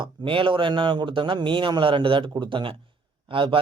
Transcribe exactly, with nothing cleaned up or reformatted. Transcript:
மேலே உரம் என்ன கொடுத்தோங்கன்னா மீன் அமிலம் ரெண்டு தாட்டு கொடுத்தேங்க. அது.